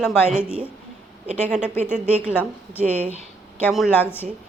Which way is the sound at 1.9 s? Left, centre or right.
Right.